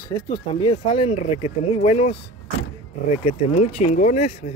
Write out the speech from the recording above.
Estos también salen requete muy buenos, requete muy chingones.